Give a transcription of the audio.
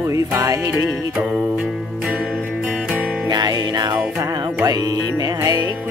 Phải đi tù. Ngày nào phá quầy mẹ hãy.